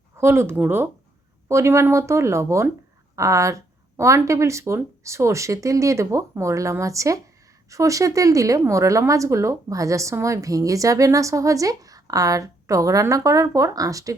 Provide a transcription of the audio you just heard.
হলুদ গুঁড়ো, পরিমাণ মতো লবণ আর 1 টেবিল স্পুন সর্ষে তেল দিয়ে দেবো মোরলা মাছে। সর্ষে তেল দিলে মোরলা মাছগুলো ভাজার সময় ভেঙে যাবে না সহজে, আর টক রান্না করার পর আঁশটে।